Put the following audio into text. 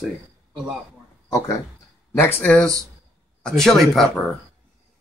A lot more. Okay. Next is a chili pepper.